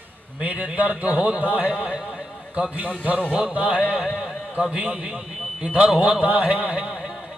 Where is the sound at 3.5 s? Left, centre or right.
Right.